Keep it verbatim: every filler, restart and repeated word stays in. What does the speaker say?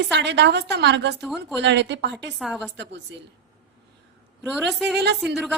साडे दहा वाजता मार्गस्थ होऊन कोलाड येथे पहाटे सहा वाजता पोहोचेल. रोरो सेवेला सिंधुदुर्गात.